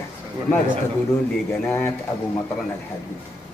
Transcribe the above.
ماذا تقولون لقناة أبو مطران الحربي؟